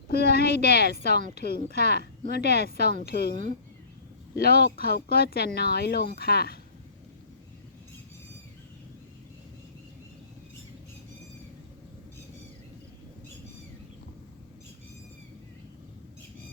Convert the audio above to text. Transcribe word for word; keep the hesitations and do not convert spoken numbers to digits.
เพื่อให้แดดส่องถึงค่ะ เมื่อแดดส่องถึง โรคเขาก็จะน้อยลงค่ะ